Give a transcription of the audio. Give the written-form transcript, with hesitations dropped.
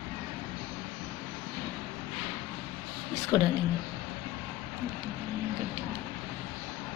इसको डालेंगे।